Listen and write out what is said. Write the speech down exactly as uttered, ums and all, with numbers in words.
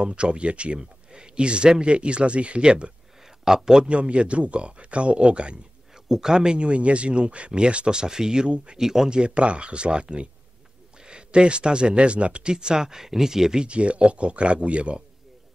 Čovječjim. Iz zemlje izlazi hljeb, a pod njom je drugo, kao oganj. U kamenju je njezinu mjesto safiru i ondje je prah zlatni. Te staze ne zna ptica, niti je vidje oko kragujevo.